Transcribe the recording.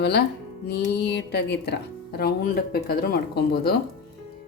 ನೀಟಾಗಿ ಈ ಥರ ರೌಂಡಕ್ಕೆ ಬೇಕಾದರೂ ಮಾಡ್ಕೊಬೋದು.